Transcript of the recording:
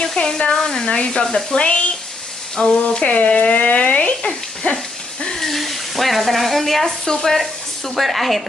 You came down and now you drop the plate. Okay. Bueno, tenemos un día súper, súper ajetreado.